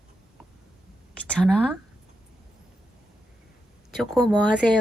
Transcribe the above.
귀찮아? 초코 뭐 하세요?